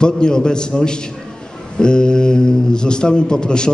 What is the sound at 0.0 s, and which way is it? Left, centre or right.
A man's voice, centre.